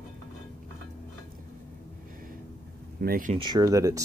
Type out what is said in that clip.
Making sure that it's